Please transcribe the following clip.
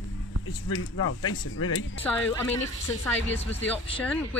It's really, well, decent, really. So, I mean, if St Saviour's was the option,